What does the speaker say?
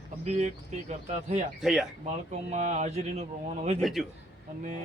અભિવ્યક્તિ કરતા થયા. થયા. બાળકોમાં હાજરીનું પ્રમાણ વધ્યું. વધ્યું. અને.